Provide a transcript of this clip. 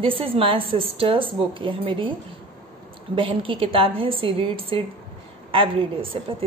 This is my sister's book. यह मेरी बहन की किताब है। She reads it every day. उसे।